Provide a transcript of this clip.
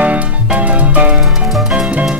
(no speech)